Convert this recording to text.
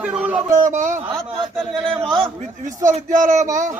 ఆత్మహత్యల నిలయమా? విశ్వవిద్యాలయమా?